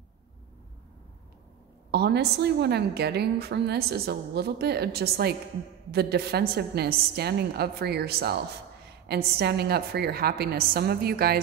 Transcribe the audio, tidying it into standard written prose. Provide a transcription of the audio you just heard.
Honestly, what I'm getting from this is a little bit of just like the defensiveness, standing up for yourself and standing up for your happiness. Some of you guys